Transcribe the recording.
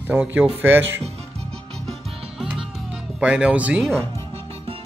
Então aqui eu fecho o painelzinho, ó.